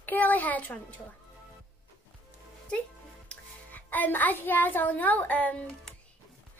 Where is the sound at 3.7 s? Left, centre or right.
Left.